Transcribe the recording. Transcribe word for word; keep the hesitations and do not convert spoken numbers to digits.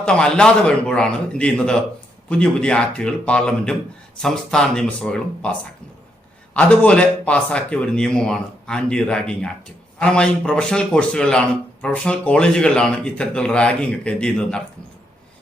അല്ലാതെ വരുമ്പോഴാണ് എന്ത് ചെയ്യുന്നത്? പുതിയ പുതിയ ആക്ടുകൾ പാർലമെന്റും സംസ്ഥാന നിയമസഭകളും പാസ്സാക്കുന്നത്. അതുപോലെ പാസ്സാക്കിയ ഒരു നിയമമാണ് anti ragging act. പ്രധാനമായും പ്രൊഫഷണൽ കോഴ്സുകളിലാണ്, പ്രൊഫഷണൽ കോളേജുകളിലാണ് ഇത്തരത്തിൽ റാഗിംഗ് ഒക്കെ എന്ത് ചെയ്യുന്നത്, നടക്കുന്നത്.